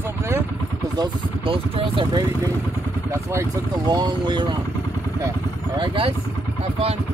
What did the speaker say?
Over there, because those trails are very dangerous. That's why I took the long way around. Okay. All right, guys, have fun.